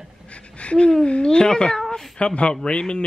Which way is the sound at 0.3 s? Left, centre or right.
Left.